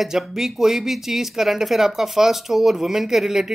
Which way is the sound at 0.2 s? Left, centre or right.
Centre.